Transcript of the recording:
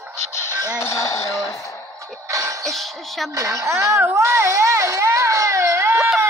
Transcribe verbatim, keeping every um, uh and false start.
Ja, ich war los. Ich, ich hab langsam. Oh, yeah, yeah, yeah.